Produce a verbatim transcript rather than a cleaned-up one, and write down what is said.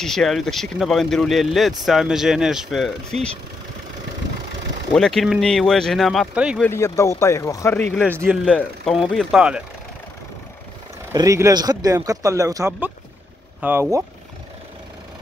شاعل وداكشي. كنا باغي نديرو ليه ال LED، الساعة ما جاناش في ال fiche، ولكن مني واجهنا مع الطريق بان ليا الضو طايح، واخا ال réglage ديال الطوموبيل طالع، ال réglage خدام كتطلع وتهبط، ها هو.